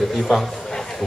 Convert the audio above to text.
的地方。